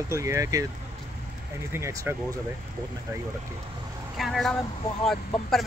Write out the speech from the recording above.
तो ये है कि anything extra goes away, बहुत महंगाई हो रखी है कनाडा में, बहुत बम्पर।